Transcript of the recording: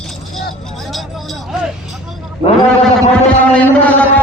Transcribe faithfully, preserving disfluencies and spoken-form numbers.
మూడవ జత పోటీలో ఎనిమిదవ జత.